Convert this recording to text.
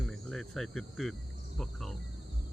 นี่เลยใส่ตื้นๆ บ่เข้า